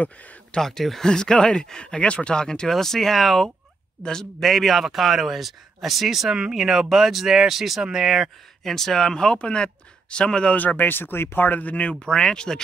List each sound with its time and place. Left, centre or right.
0.0 s speech: left
0.6 s a man's voice: centre
8.6 s speech: centre
10.5 s speech: left; by 12.6 s centre